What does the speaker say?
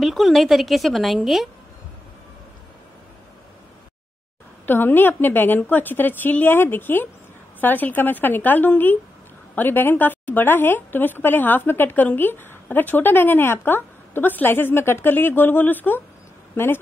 बिल्कुल नई तरीके से बनाएंगे। तो हमने अपने बैंगन को अच्छी तरह छील लिया है। देखिए सारा छिलका मैं इसका निकाल दूंगी। और ये बैंगन काफी बड़ा है तो मैं इसको पहले हाफ में कट करूंगी। अगर छोटा बैंगन है आपका तो बस स्लाइसेस में कट कर लीजिए गोल गोल उसको। मैंने।